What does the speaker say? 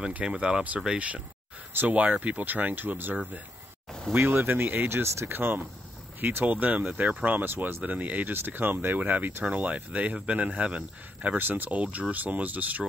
Came without observation. So why are people trying to observe it? We live in the ages to come. He told them that their promise was that in the ages to come they would have eternal life. They have been in heaven ever since old Jerusalem was destroyed.